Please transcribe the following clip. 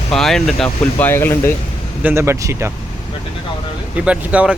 പായ ഉണ്ട് കേട്ടോ, പുൽപ്പായകളുണ്ട്. ഇതെന്താ ബെഡ്ഷീറ്റാ? ഈ ബെഡ് കവറൊക്കെ.